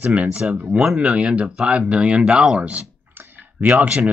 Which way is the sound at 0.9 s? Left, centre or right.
Right.